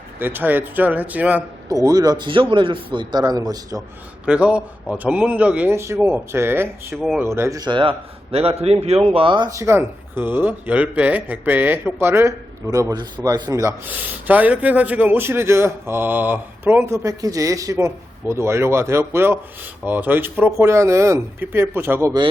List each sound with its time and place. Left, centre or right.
0.2 s a man's voice: right
1.7 s speech: right
4.3 s a man's voice: centre
5.7 s a man's voice: right
7.6 s a man's voice: right
9.2 s speech: right
9.5 s a man's voice: right
13.2 s speech: right
13.8 s a man's voice: right
17.7 s a man's voice: right
20.7 s a man's voice: right